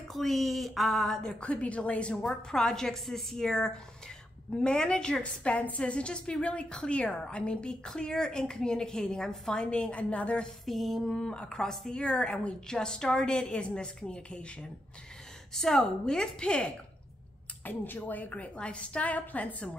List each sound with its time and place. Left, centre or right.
0.1 s speech: centre
1.4 s a woman's voice: left
2.2 s a woman's voice: centre
5.2 s a woman's voice: left
10.6 s speech: centre
11.1 s a woman's voice: left
11.9 s a woman's voice: left
15.5 s a woman's voice: centre
16.4 s a woman's voice: left
17.6 s speech: left
18.6 s a woman's voice: left